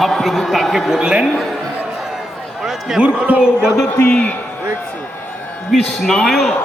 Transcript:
মহাপ্রভু তাকে বললেন, মূর্খ বদতি কৃষ্ণায়।